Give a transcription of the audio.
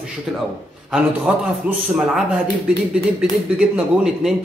في الشوط الأول، هنضغطها في نص ملعبها دب دب دب دب، جبنا جون 2.